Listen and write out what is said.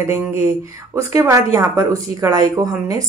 देंगे। उसके बाद यहाँ पर उसी कढ़ाई को हमने